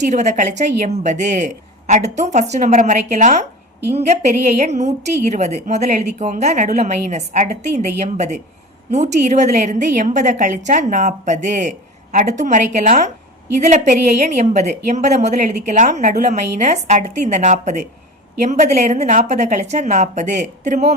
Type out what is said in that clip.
120 கழிச்சா 80. அடுத்தும் ஃபர்ஸ்ட் நம்பரை மறைக்கலாம். இங்க பெரிய எண் 120 முதல்ல எழுதிக்கோங்க, நடுவில் மைனஸ். அடுத்து இந்த 80. 120ல இருந்து 80 கழிச்சா 40. அடுத்து மறைக்கலாம். இதுல பெரிய எண் 80. 80 முதல்ல எழுதிக்கலாம், நடுவில் மைனஸ். அடுத்து இந்த 40. 80ல இருந்து 40 கழிச்சா 40. திரும்பவும்.